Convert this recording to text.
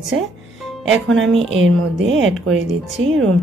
এখন আমি এর মধ্যে অ্যাড করে দিচ্ছি রুম।